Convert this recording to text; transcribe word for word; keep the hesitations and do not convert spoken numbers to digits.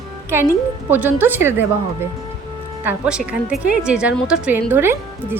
ক্যানিং পর্যন্ত ছেড়ে দেওয়া হবে। তারপর সেখান থেকে যে যার মতো ট্রেন ধরে যে।